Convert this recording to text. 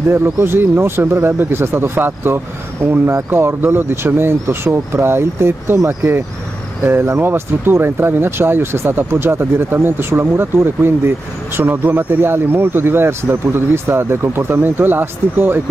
Vederlo così non sembrerebbe che sia stato fatto un cordolo di cemento sopra il tetto, ma che la nuova struttura in travi in acciaio sia stata appoggiata direttamente sulla muratura, e quindi sono due materiali molto diversi dal punto di vista del comportamento elastico e